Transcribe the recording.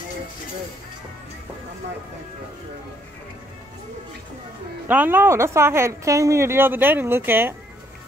I know. That's why I had came here the other day to look at.